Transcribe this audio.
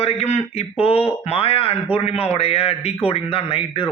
வரைக்கும் இப்போது மாயா and பூர்ணிமாவுடைய decoding தான் நைட்டு.